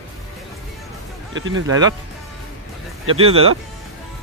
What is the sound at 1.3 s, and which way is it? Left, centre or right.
Speech, right.